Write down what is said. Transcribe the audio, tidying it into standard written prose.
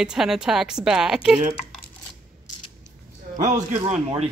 10 attacks back. Yep. Well, it was a good run, Morty.